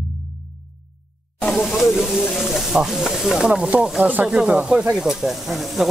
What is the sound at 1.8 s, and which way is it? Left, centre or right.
Speech, centre.